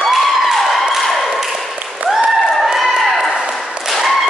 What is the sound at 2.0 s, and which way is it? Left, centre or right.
Applause, right.